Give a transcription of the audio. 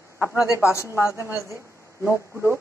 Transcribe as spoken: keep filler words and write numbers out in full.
আপনাদের বাসন মাজতে মাজতে নখগুলো।